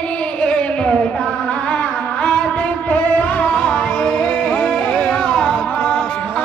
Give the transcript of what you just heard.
इमदाद को आए।